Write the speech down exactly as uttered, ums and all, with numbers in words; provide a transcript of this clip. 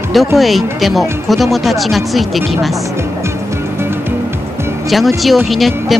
どこへ行っても子供たちがついてきます。蛇口をひねって。